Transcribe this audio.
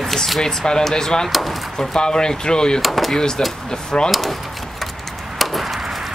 The sweet spot on this one. For powering through, you use the front.